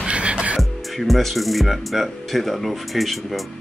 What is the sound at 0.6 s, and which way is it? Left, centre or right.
Speech, centre.